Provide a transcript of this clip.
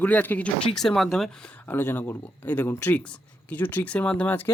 এগুলি আজকে কিছু ট্রিক্সের মাধ্যমে আলোচনা করব। এই দেখুন ট্রিক্স, কিছু ট্রিক্সের মাধ্যমে আজকে।